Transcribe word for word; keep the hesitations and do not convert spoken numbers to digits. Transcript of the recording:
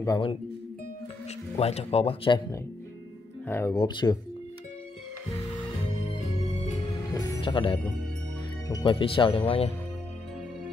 Vào bên quay cho cô bác xem này, hai gốp xương rất là đẹp luôn. Quay phía sau cho các bác nha.